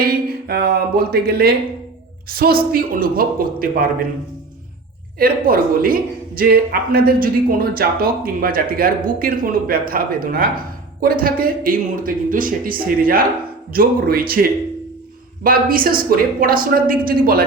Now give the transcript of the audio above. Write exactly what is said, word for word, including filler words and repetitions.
বলতে গেলে স্বস্তি অনুভব করতে পারবেন। এরপর বলি যে আপনাদের যদি কোনো জাতক কিংবা জাতিকার বুকের কোনো ব্যথা বেদনা করে থাকে, এই মুহূর্তে কিন্তু সেটি সেরে যাওয়ার যোগ রয়েছে। বা বিশেষ করে পড়াশোনার দিক যদি বলা।